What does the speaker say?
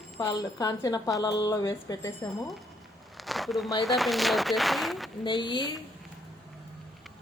పాలు కాంచిన పాలల్లో వేసి పెట్టేసాము. ఇప్పుడు మైదా పిండిలో వచ్చేసి నెయ్యి.